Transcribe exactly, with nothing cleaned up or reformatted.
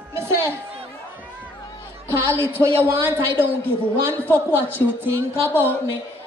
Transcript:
Me say, call it what you want, I don't give one fuck what you think about me.